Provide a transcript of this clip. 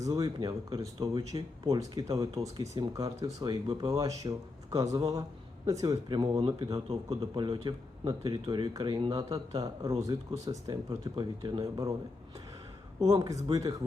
З липня, використовуючи польські та литовські сім-карти в своїх БПЛА, що вказувало на цілеспрямовану підготовку до польотів на територію країн НАТО та розвідку систем протиповітряної оборони. Уламки збитих.